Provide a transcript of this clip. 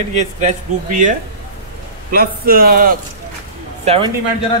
ये scratch proof भी है, प्लस 70 मैट जरा।